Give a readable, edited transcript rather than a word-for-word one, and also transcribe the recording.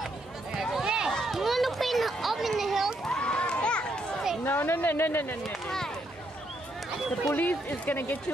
Hey, you want to play up in the hill? Yeah. Okay. No, no, no, no, no, no, no. Hi. The police is gonna get you.